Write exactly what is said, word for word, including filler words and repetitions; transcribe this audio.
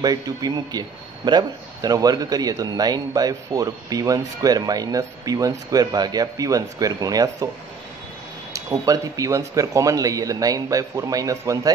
By two પી મૂકીએ, બરાબર? તેનો વર્ગ કરીએ તો nine by four P one square minus P one square ભાગ્યા પી વન સ્ક્વેર ગુણ્યા સો. ઉપરથી પી one square common લઈએ એટલે nine by four minus one થાય.